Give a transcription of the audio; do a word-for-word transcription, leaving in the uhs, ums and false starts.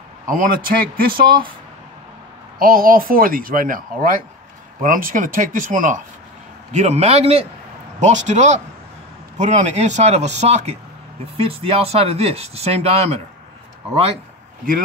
I wanna take this off, all, all four of these right now, all right? But I'm just gonna take this one off. Get a magnet, bust it up, put it on the inside of a socket that fits the outside of this, the same diameter, all right? Get it.